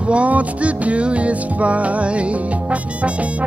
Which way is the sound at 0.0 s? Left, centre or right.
Right.